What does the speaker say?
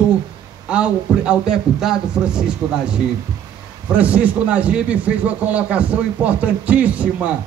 Ao deputado Francisco Nagib. Francisco Nagib fez uma colocação importantíssima.